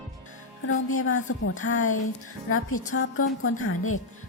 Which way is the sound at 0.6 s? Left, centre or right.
Left.